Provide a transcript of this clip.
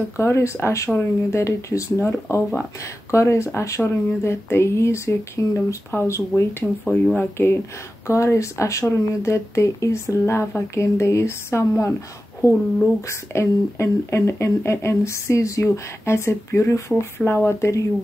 God is assuring you that it is not over. God is assuring you that there is your kingdom spouse waiting for you again. God is assuring you that there is love again. There is someone who looks and sees you as a beautiful flower that he